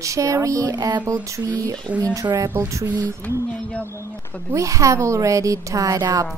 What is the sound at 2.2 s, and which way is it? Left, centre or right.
Speech, right.